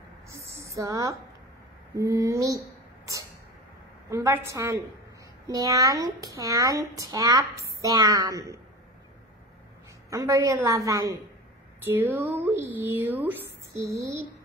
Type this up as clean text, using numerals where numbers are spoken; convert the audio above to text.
The meat. Number 10. Nan can tap Sam. Number 11. Do you see